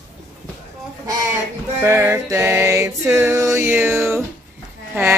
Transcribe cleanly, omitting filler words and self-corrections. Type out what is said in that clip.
Happy birthday to you.